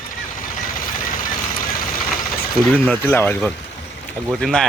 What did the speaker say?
Speed નથી લાવવાની પણ આ ગોતી ના.